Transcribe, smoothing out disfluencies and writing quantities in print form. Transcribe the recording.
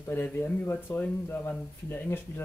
Bei der WM überzeugen, da waren viele enge Spiele.